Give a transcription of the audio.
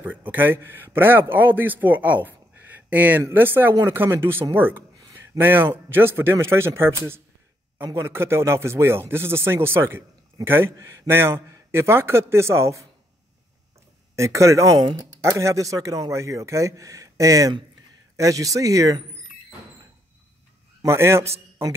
Okay, but I have all these four off. And let's say I want to come and do some work. Now, just for demonstration purposes, I'm going to cut that one off as well. This is a single circuit, okay? Now, if I cut this off and cut it on, I can have this circuit on right here, okay? And as you see here, my amps, I'm